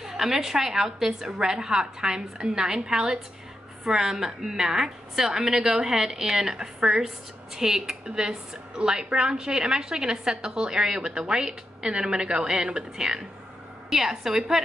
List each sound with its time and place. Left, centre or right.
0.3 s a woman's voice: centre